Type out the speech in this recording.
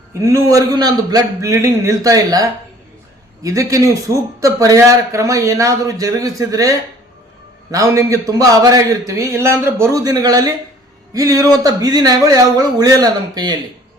ಇನ್ನೂವರೆಗೂ ನಂದು blood bleeding ನಿಲ್ತಾ ಇಲ್ಲ. ಇದಕ್ಕೆ ನೀವು ಸೂಕ್ತ ಪರಿಹಾರ ಕ್ರಮ ಏನಾದರೂ ಜರುಗಿಸಿದರೆ ನಾವು ನಿಮಗೆ ತುಂಬ ಆಭಾರಿಯಾಗಿರ್ತೀವಿ. ಇಲ್ಲಾಂದ್ರೆ ಬರುವ ದಿನಗಳಲ್ಲಿ ಇಲ್ಲಿ ಇರುವಂಥ ಬೀದಿ ನಾಯಿಗಳು ಯಾವುಗಳು ಉಳಿಯಲ್ಲ ನಮ್ಮ ಕೈಯಲ್ಲಿ.